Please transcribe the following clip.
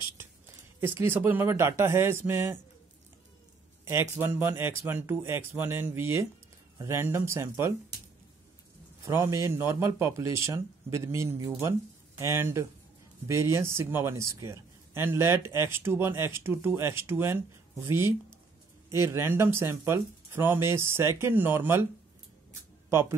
इसके लिए suppose हमारे पास data है, इसमें x11, x12, x1n be a random sample from a normal population with mean mu1 and variance sigma 1 square, and let x21, x22, x2n be a random sample from a second normal population.